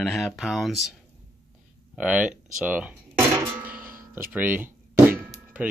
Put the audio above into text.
And a half pounds. All right, so that's pretty